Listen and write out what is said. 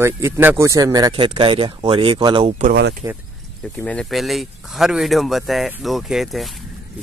तो इतना कुछ है मेरा खेत का एरिया। और एक वाला ऊपर वाला खेत, जो कि मैंने पहले ही हर वीडियो में बताया, दो खेत है।